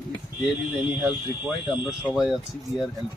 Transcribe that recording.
If there is any help required, আমরা সবাই আছি, we are help.